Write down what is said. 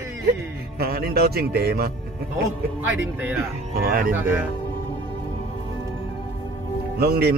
啊，恁兜种茶吗？哦，爱啉茶啦。哦，爱啉茶。拢啉。